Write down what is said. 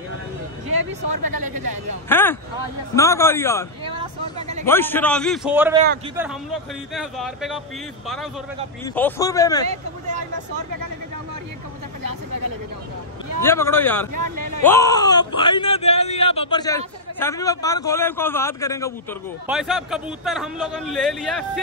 ये भी 100 रुपए का लेके जाएंगे हम। हैं? हाँ, ना कर यार। ये वाला 100 रुपए का लेके भाई शराजी 100 रुपए का, किधर हम लोग खरीदते हैं 1000 रुपए का पीस, 1200 रुपए का पीस, 100 रुपए में। ये कबूतर आज मैं 100 रुपए का लेके जाऊंगा और ये कबूतर 50 रुपए का लेके जाऊंगा। ये पकड़ो यार। यार ले लो। ओ भाई ने दे दिया बब्बर शेर। सैफी पर खोले, इसको आजाद करें कबूतर को। भाई साहब कबूतर हम लोगों ने ले लिया।